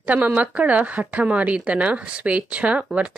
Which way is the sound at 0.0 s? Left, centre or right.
Centre.